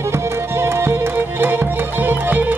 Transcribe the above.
(no speech)